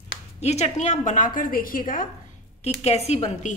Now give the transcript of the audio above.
ये चटनी आप बनाकर देखिएगा कि कैसी बनती।